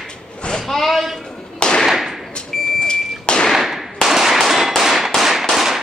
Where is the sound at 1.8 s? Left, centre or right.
Centre.